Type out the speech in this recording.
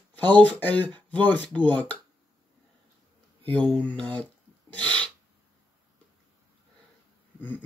VfL Wolfsburg. Jonas.